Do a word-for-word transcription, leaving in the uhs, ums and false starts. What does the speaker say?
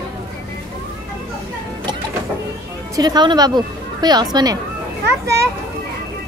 छिटो खाऊ न बाबु, खोइ हस् भने।